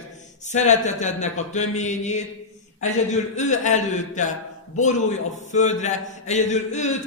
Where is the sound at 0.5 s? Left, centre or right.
Centre.